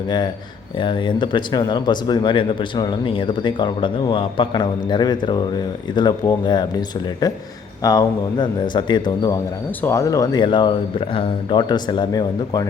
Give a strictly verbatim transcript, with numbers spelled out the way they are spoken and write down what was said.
எந்த பிரச்சனை வந்தாலும், பசுபதி மாதிரி எந்த பிரச்சனை வந்தாலும் நீங்கள் எதை பற்றியும் கவலைப்படாத, உங்கள் அப்பா கனவை வந்து நிறைவேற்றுற ஒரு இதில் போங்க அப்படின்னு சொல்லிட்டு அவங்க வந்து அந்த சத்தியத்தை வந்து வாங்குறாங்க. ஸோ அதில் வந்து எல்லா டாட்டர்ஸ் எல்லாமே வந்து குழந்தை.